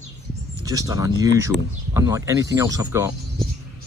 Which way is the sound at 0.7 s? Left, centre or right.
Centre.